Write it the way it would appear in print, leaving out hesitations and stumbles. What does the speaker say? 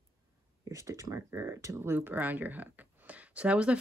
your stitch marker to the loop around your hook. So that was the